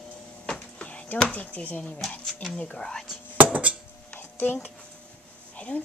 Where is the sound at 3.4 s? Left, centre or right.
Right.